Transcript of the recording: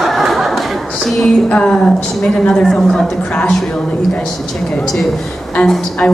She made another film called The Crash Reel that you guys should check out too. And I